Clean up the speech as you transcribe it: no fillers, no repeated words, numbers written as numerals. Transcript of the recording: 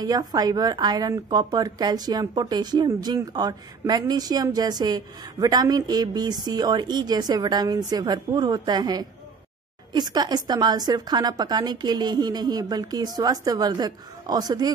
यह fibre, iron, copper, calcium, potassium, zinc और magnesium जैसे vitamin A, B, C और ई जैसे विटामिन से भरपूर होता है। इसका इस्तेमाल सिर्फ खाना पकाने के लिए ही नहीं बल्कि स्वास्थ्यवर्धक औषधीय।